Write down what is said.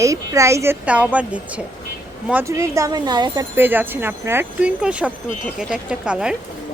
এই প্রাইজে তাও আবার দিচ্ছে। মজুরির দামে নায়রা কাট পেয়ে যাচ্ছেন আপনারা টুইঙ্কল শপ 2 থেকে। এটা একটা কালার।